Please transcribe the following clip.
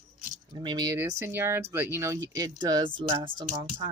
And maybe it is 10 yards, but you know, it does last a long time.